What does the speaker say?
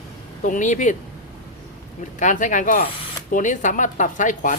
ตรงนี้พี่ การใช้งานก็ตัวนี้สามารถปรับซ้ายขวา